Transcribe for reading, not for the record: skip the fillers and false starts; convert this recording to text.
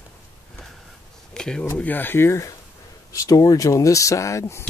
Okay, what do we got here? Storage on this side.